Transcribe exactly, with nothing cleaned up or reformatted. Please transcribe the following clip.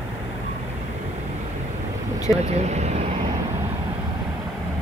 बाजू।